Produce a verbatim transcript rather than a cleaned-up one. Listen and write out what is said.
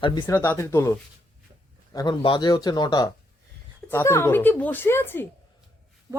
আর বিছানা তাড়াতাড়ি তোলো, এখন বাজে হচ্ছে নটা, তাড়াতাড়ি করো। আমি কি বসে আছি?